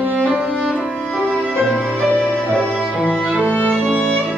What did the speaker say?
(no speech)